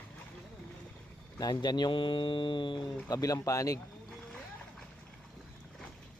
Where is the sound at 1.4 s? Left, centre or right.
Left.